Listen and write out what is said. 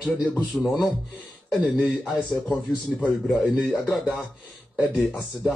Twerɛ de agu so no, ɔno ɛna ɛnɛ yi ayɛ sɛ confuse nipa bebree a ɛnɛ yi Agradaa ɛde aseda.